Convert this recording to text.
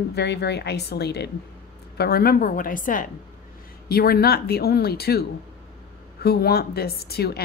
Very, very isolated. But remember what I said. You are not the only two who want this to end.